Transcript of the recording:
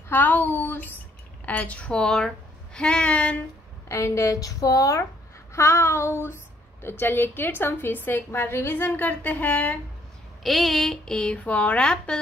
House, H for hen and H for house. तो चलिए kids, हम फिर से एक बार रिवीजन करते हैं। A for apple.